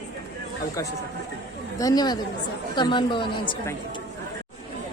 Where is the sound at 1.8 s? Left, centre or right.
Centre.